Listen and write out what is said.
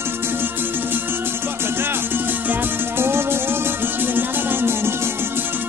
Step forward into another dimension.